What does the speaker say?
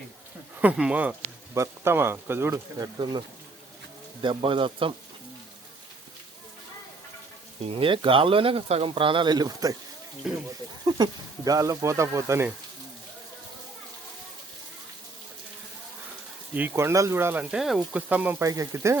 అమ్మా బతుకుతామా? ఇక్కడ చూడు ఎట్టుందో, దెబ్బ చచ్చాం. ఇంకే గాల్లోనే సగం ప్రాణాలు వెళ్ళిపోతాయి, గాల్లో పోతా పోతానే. ఈ కొండలు చూడాలంటే ఉక్కు స్తంభం పైకి ఎక్కితే.